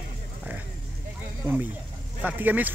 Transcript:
Umi. Satiga mis.